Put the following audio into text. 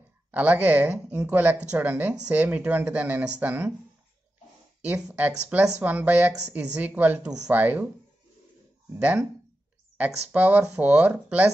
అలాగే ఇంకో లెక్క చూడండి, సేమ్ ఇటువంటిదే నేను ఇస్తాను. If x plus 1 by x is equal to 5, then x power 4 plus